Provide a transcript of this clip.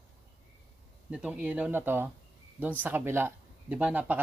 Nitong ilaw na to doon sa kabila. 'Di ba napaka